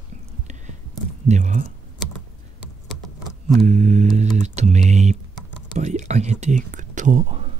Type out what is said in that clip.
では、ぐーっと目いっぱい上げていくと。